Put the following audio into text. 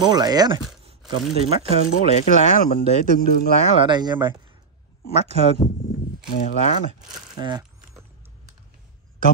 Bố lẻ nè, cụm thì mắc hơn bố lẻ, cái lá là mình để tương đương lá là ở đây nha bạn, mắc hơn nè, lá nè.